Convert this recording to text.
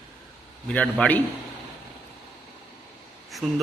বিরাট বাড়ি, সুন্দর।